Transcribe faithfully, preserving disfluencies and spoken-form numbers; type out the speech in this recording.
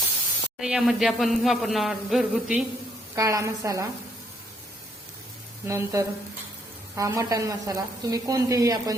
तर यामध्ये आपण वापरणार घरगुती काळा मसाला, नंतर हा मटण मसाला. तुम्ही कोणतेही आपण.